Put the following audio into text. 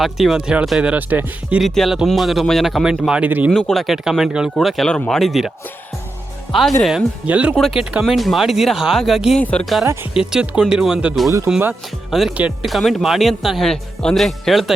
ಹಾಕ್ತೀವಿ ಅಂತ ಹೇಳ್ತಾ ಇದ್ದಾರೆ ಅಷ್ಟೇ. ಈ ರೀತಿ ಎಲ್ಲ ತುಂಬ ಅಂದರೆ ತುಂಬ ಜನ ಕಮೆಂಟ್ ಮಾಡಿದ್ರಿ. ಇನ್ನೂ ಕೂಡ ಕೆಟ್ಟ ಕಮೆಂಟ್ಗಳು ಕೂಡ ಕೆಲವರು ಮಾಡಿದ್ದೀರಾ. ಆದರೆ ಎಲ್ಲರೂ ಕೂಡ ಕೆಟ್ಟ ಕಮೆಂಟ್ ಮಾಡಿದ್ದೀರಾ, ಹಾಗಾಗಿ ಸರ್ಕಾರ ಎಚ್ಚೆತ್ಕೊಂಡಿರುವಂಥದ್ದು. ಅದು ತುಂಬ ಅಂದರೆ ಕೆಟ್ಟ ಕಮೆಂಟ್ ಮಾಡಿ ಅಂತ ನಾನು ಅಂದರೆ ಹೇಳ್ತಾ.